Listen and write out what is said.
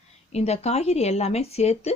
இந்த காய்கறி எல்லாமே சேர்த்து.